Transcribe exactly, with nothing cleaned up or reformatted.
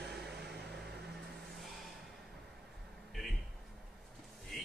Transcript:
Ready.